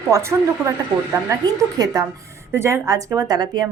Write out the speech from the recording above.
পছন্দ খুব একটা করতাম না, কিন্তু খেতাম। তো যাই হোক, আজকে আবার তেলাপিয়া।